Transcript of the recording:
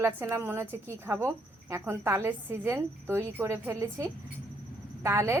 লাগছে না, মনে হচ্ছে কি খাবো। এখন তালের সিজন, তৈরি করে ফেলেছি তালের।